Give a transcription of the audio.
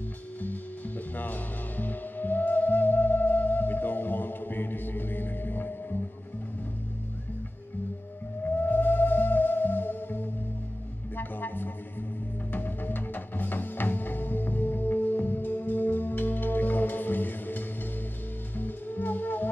But now, we don't want to be disciplined anymore. They come for me. They come for you.